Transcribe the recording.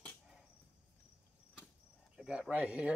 I got right here.